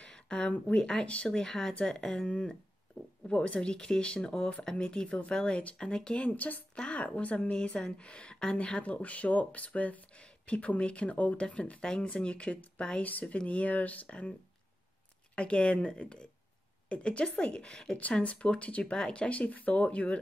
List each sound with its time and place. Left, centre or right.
0.0 s a sound: left
0.5 s speech: left
1.3 s speech: centre
3.3 s speech: left
5.8 s speech: centre
6.3 s speech: left
6.7 s a woman's voice: left
13.0 s a woman's voice: left
15.3 s speech: left
18.2 s a woman's voice: left